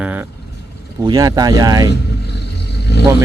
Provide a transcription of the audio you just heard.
ปู่ย่าตายาย พ่อแม่